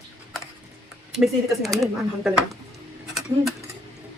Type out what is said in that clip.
May sili kasi ano eh, maanghang talaga.